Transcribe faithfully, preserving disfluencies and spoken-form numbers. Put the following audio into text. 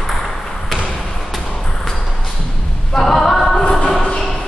Va, va, va.